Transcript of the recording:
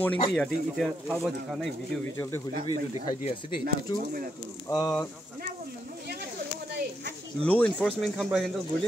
Morning bi yate etia bhal para dikha nai, video visual te hoile bi etu dikhai di ase de. Etu law enforcement khan para handle kurile.